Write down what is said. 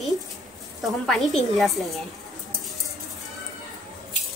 तो हम पानी 3 गिलास लेंगे।